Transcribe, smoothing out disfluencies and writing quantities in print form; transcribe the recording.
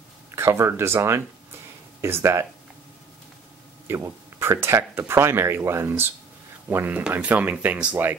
cover design is that it will protect the primary lens when I'm filming things like